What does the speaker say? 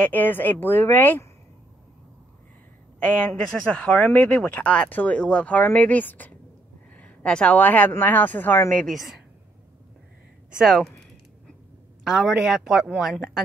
It is a Blu-ray. And this is a horror movie, which I absolutely love horror movies. That's all I have at my house is horror movies. So, I already have part one.